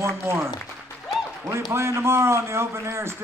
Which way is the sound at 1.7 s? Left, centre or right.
Right.